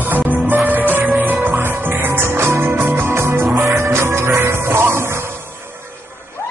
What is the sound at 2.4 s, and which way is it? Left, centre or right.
Music, right.